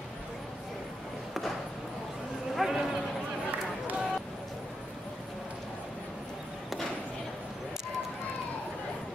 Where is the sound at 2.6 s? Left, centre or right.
Centre.